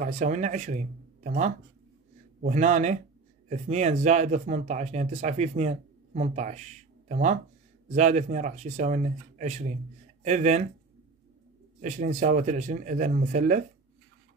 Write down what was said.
راح يساوي لنا 20، تمام. وهنا 2 زائد 18، لأن 9 في 2 18، تمام، زائد 2 راح يساوي لنا 20. إذن 20 ساوت ال 20، إذن المثلث.